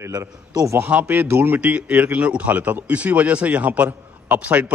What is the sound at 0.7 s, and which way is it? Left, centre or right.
Speech, right.